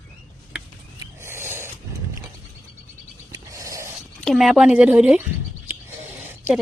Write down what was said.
কেমেৰাৰ পৰা নিজে ধৰি ধৰি।